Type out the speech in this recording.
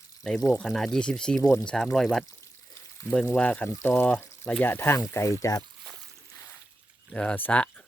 ไดโวขนาด 24 โวลต์ 300 วัตต์ เบิ่งว่าคันต่อระยะทางไกลจากสระ